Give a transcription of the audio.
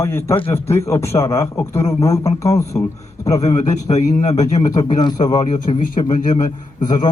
Także w tych obszarach, o których mówił pan konsul. Sprawy medyczne i inne, będziemy to bilansowali. Oczywiście będziemy zarządzać.